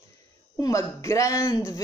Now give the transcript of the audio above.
Uma grande